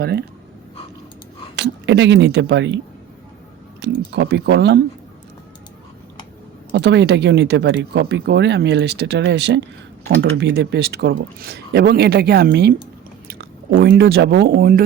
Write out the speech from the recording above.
পারে, এটাকে নিতে পারি, কপি করলাম, অথবা এটাকেও নিতে পারি। কপি করে আমি ইলাস্ট্রেটরে এসে কন্ট্রোল ভি দিয়ে পেস্ট করব এবং এটাকে আমি উইন্ডো যাব, উইন্ডো।